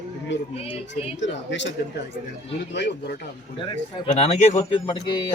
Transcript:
ಬೆಂಗಳೂರಿನಲ್ಲಿ ಸೇರಿದಂತೆ ದೇಶಾದ್ಯಂತ ಆಗಿದೆ. ಅದ್ರ ವಿರುದ್ಧವಾಗಿ ಒಂದು ಹೋರಾಟ ಹಮ್ಮಿಕೊಂಡಿದ್ದಾರೆ. ನನಗೆ ಗೊತ್ತಿದ್ದ ಮಟ್ಟಿಗೆ.